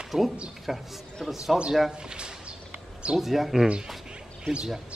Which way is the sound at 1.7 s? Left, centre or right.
Centre.